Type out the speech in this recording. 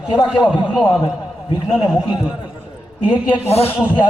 કેવા કેવા વિઘ્નો આવે, વિઘ્નને મૂકી દો. એક એક વર્ષ સુધી.